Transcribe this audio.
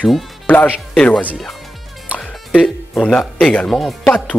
plage et loisirs. Et on n'a également pas tout.